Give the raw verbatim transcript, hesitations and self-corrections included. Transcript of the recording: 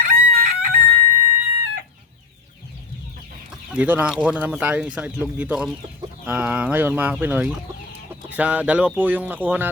Dito nakakuha na naman tayo ng isang itlog dito uh, ngayon mga Pinoy. Isa, dalawa po yung nakuha natin.